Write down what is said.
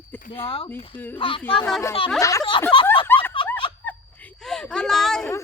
เดี๋ยว นี่คือวิธีการถ่ายคลิป อะไร